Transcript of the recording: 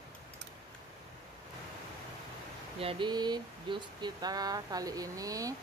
Jadi jus kita kali ini.